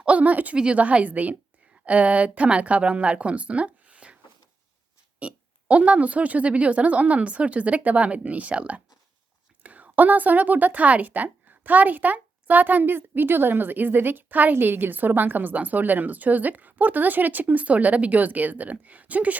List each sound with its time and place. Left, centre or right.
0.0 s a sound: right
0.5 s a woman's voice: right
0.8 s a woman's voice: right
5.2 s a woman's voice: right
14.5 s speech: right